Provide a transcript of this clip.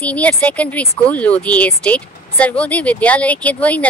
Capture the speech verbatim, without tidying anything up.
Senior secondary school Lodhi estate, Sarvodaya Vidyalaya Kidwai.